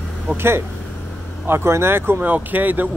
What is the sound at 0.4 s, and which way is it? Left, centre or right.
Speech, right.